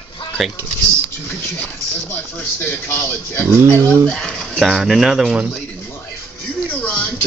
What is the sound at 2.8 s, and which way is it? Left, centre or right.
Speech, left.